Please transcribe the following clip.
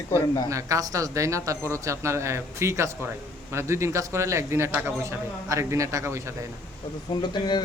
করেন না। না, কাজ টাজ দেয় না। তারপর হচ্ছে আপনার ফ্রি কাজ করায়, মানে 2 দিন কাজ করাইলে একদিনের টাকা পয়সা দেয়, আরেক দিনের টাকা পয়সা দেয় না। 15 দিনের।